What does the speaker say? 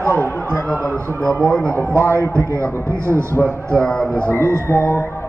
Good tackle by the Sumba boy, number 5, picking up the pieces, but there's a loose ball.